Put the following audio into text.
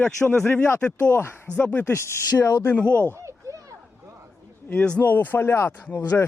Якщо не зрівняти, то забити ще один гол. І знову Фалят. Ну, вже